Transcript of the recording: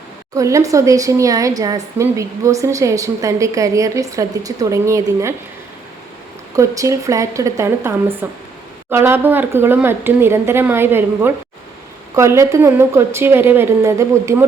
കൊല്ലം സ്വദേശിനിയായ Jasmine big ബോസിനു ശേഷം തന്റെ കരിയറിൽ ശ്രദ്ധിച്ചു തുടങ്ങിയതിനാൽ കൊച്ചിയിൽ ഫ്ളാറ്റെടുത്താണ് താമസം. കൊളാബ് വർക്കുകളും മറ്റും നിരന്തരമായി വരുമ്പോൾ കൊല്ലത്ത് നിന്നും കൊച്ചി വരെ വരുന്നത്.